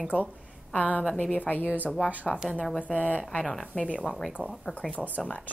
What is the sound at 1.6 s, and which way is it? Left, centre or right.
Speech, right.